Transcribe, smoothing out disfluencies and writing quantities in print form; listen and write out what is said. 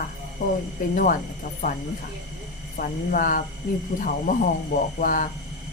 พอไปนอนแล้วก็ฝันค่ะ ฝันว่ามีผู้เฒ่ามาฮ้องบอกว่า